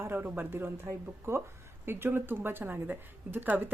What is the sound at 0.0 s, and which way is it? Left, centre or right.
Speech, right.